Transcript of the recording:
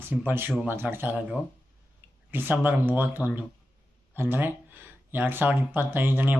Simple Shivu ಮಾತಾಡ್ತಾ ಇರೋದು. December 31, ಅಂದರೆ 2025ನೇ.